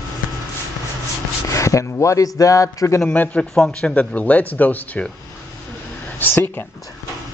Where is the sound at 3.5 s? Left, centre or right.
Centre; by 5.0 s left.